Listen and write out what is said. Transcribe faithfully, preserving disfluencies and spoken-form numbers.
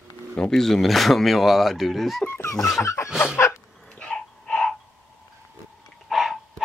Don't be zooming in on me while I do this.